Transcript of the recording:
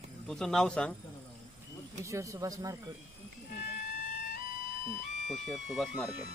तुझं नाव सांग. किशोर सुभाष मारकड. किशोर सुभाष मारकड.